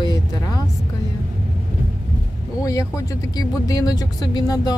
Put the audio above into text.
Тераскою. Ой, я хочу такий будиночок собі на.